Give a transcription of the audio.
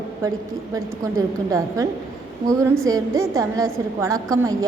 படித்து கொண்டிருக்கின்றார்கள். மூவரும் சேர்ந்து தமிழாசிரியருக்கு வணக்கம் ஐயா.